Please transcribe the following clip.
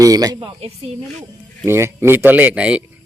มีไหม มีบอก FC ไหมลูก มีไหมมีตัวเลขไหน